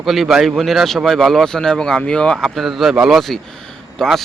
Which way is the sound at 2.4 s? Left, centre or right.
Centre.